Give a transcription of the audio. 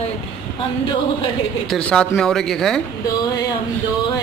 हम दो है। तेरे साथ में और एक है? दो है, हम दो है।